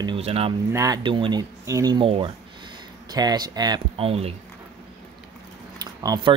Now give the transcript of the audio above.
News, and I'm not doing it anymore. Cash App only. First.